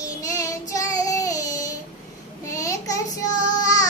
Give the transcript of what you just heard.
चले मैं कसो।